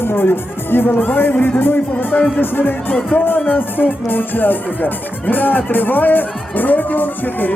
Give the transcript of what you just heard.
І виливаємо рідину і повертаємося швиденько до наступного учасника. Гра триває протягом 4.